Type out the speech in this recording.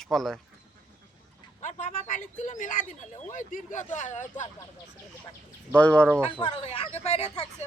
পালে। আর বাবা পালিয়েছিল মেলা দিন হলে, ওই দীর্ঘ 10-12 বছর হলে পালিয়েছে। 10-12 বছর। বড় হয়ে আগে বাইরে থাকছে।